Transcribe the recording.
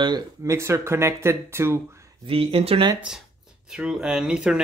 Mixer connected to the internet through an